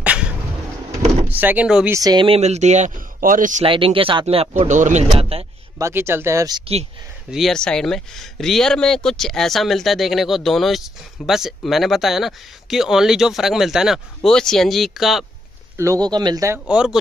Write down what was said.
Second row भी same ही मिलती है और स्लाइडिंग के साथ में आपको डोर मिल जाता है। बाकी चलते हैं इसकी रियर साइड में। रियर में कुछ ऐसा मिलता है देखने को, दोनों बस मैंने बताया ना कि ओनली जो फ़र्क मिलता है ना वो सीएनजी का लोगों का मिलता है और कुछ।